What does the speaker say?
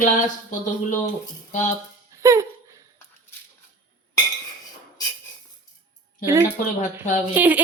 Glass, কতগুলো cup, রান্না করে ভাত খাওয়াবে।